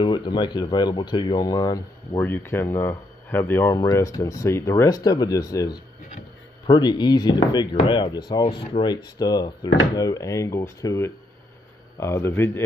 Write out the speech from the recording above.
Do it to make it available to you online where you can have the armrest and seat. The rest of it is pretty easy to figure out. It's all straight stuff. There's no angles to it. The